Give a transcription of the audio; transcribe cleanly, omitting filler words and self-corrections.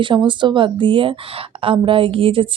এই সমস্ত বাদ দিয়ে আমরা এগিয়ে যাচ্ছি।